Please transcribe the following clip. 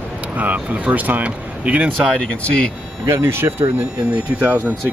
For the first time. You get inside, you can see we've got a new shifter in the 2016.